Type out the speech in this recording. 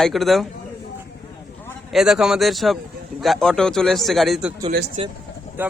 High করে দাও। এই দেখো আমাদের সব অটো চলে এসছে, গাড়ি তো চলে এসছে। তো।